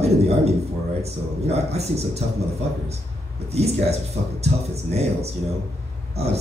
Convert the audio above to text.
Been in the army before, right? So, you know, I've seen some tough motherfuckers, but these guys are fucking tough as nails, you know? I was